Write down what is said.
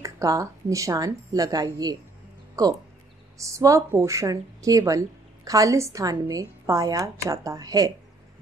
का निशान लगाइए। क, स्वपोषण केवल खाली स्थान में पाया जाता है।